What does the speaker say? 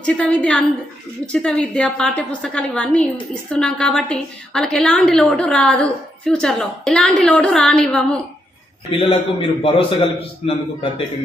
ఉచిత విద్య, పాఠ్య పుస్తకాలు ఇవన్నీ ఇస్తున్నాం కాబట్టి వాళ్ళకి ఎలాంటి లోటు రాదు. ఫ్యూచర్లో ఎలాంటి లోటు రానివ్వము. పిల్లలకు మీరు భరోసా కల్పిస్తున్నందుకు ప్రత్యేకంగా.